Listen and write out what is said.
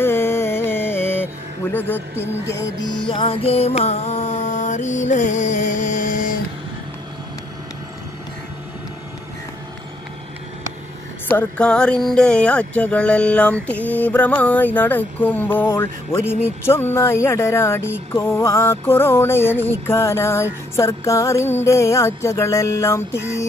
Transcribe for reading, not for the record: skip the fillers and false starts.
ഉലകത്തിൻ ഗതിയാകെ മാറിയില്ലേ. സർക്കാരിന്റെ ആജ്ഞകളെല്ലാം തീവ്രമായി നടക്കുമ്പോൾ ഒരുമിച്ചൊന്നായി അടരാടിക്കോ ആ കൊറോണയെ നീക്കാനായി. സർക്കാരിന്റെ ആജ്ഞകളെല്ലാം